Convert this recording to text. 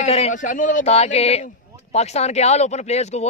करें ताकि पाकिस्तान के all open players को।